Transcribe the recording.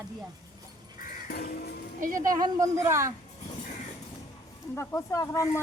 দিয়া। এই যে দেখেন বন্ধুরা, আমরা কচু আঁকড়ান।